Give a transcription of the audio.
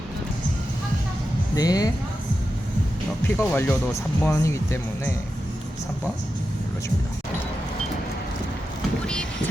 네. 픽업 완료도 3번이기 때문에 3번 눌러줍니다.